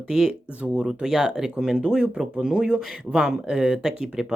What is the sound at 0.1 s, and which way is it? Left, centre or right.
Speech, centre.